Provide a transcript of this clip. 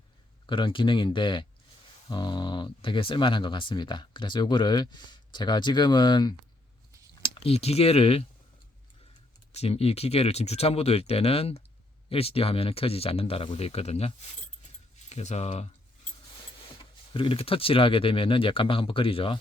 그런 기능인데 되게 쓸만한 것 같습니다. 그래서 요거를 제가 지금은 이 기계를 지금 주차 모드일 때는 LCD 화면은 켜지지 않는다라고 되어 있거든요. 그래서 그리고 이렇게 터치를 하게 되면은 이제 깜빡깜빡 거리죠.